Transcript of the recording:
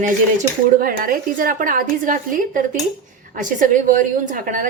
जिऱ्याची पूड घालणार आहे. ती जर आपण आधीच घातली तर ती अशी सगळी वर येऊन झाकणाला.